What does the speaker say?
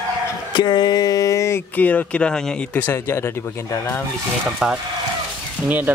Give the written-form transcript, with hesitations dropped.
Oke, kira-kira hanya itu saja ada di bagian dalam. Di sini tempat ini.